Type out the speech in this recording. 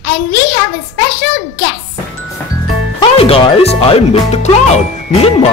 And we have a special guest. Hi guys, I'm Nick the Clown. Me and